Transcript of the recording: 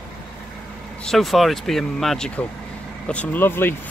So far it's been magical. Got some lovely